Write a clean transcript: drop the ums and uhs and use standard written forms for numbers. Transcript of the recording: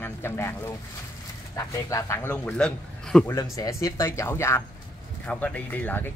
Anh chân đàn luôn. Đặc biệt là tặng luôn Quỳnh Lưng. Quỳnh Lưng sẽ ship tới chỗ cho anh, không có đi đi lại cái.